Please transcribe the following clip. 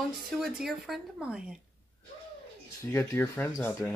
Belongs to a dear friend of mine. So you got dear friends out there.